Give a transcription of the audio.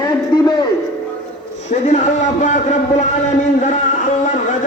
দিবে, সেদিন আল্লাহ পাক রব্বুল আলামিন যারা আল্লাহর রাজা।